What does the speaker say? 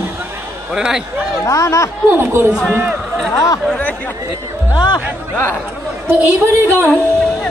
করে নাই? না না না না, করেছি। তো এইবারের গান।